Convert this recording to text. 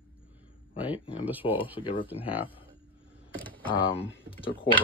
Right? And this will also get ripped in half to a quarter.